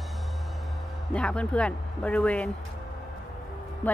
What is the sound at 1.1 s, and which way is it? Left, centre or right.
Speech, centre.